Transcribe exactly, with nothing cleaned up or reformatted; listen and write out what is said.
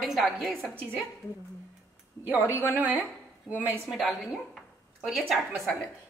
डालिए ये सब चीज़ें। ये ओरिगेनो है वो मैं इसमें डाल रही हूँ, और ये चाट मसाला है।